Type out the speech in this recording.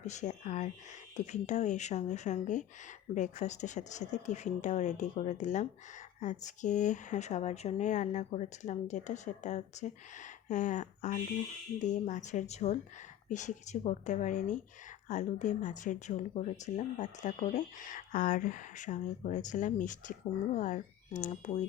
অফিসে। আর টিফিনটাও এর সঙ্গে সঙ্গে ব্রেকফাস্টের সাথে সাথে টিফিনটাও রেডি করে দিলাম। আজকে সবার জন্যই রান্না করেছিলাম যেটা, সেটা হচ্ছে আলু দিয়ে মাছের ঝোল। বেশি কিছু করতে পারিনি, আলু দিয়ে মাছের ঝোল করেছিলাম পাতলা করে, আর সঙ্গে করেছিলাম মিষ্টি কুমড়ো আর পুঁই।